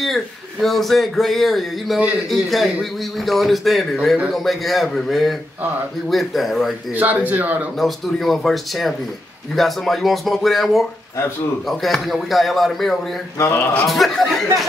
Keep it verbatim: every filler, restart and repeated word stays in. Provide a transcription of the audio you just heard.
Here, you know what I'm saying? Gray area, you know, E K, Yeah, yeah, yeah. We, we, we gonna understand it, man. Okay. We gonna make it happen, man. All right. We with that right there. man. Shout out to J R, though. No studio and verse champion. You got somebody you want to smoke with that war? Absolutely. Okay, you know, we got L I the Mayor over there. No, no, no.